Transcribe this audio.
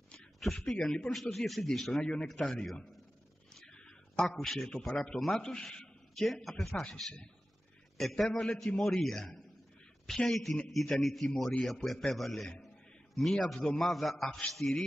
Τους πήγαν λοιπόν στο διευθυντή, στον Άγιο Νεκτάριο. Άκουσε το παράπτωμά τους και απεφάσισε. Επέβαλε τιμωρία. Ποια ήταν η τιμωρία που επέβαλε; Μία εβδομάδα αυστηρή.